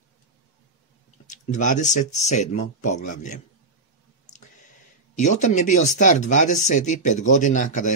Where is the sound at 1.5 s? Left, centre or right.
Left.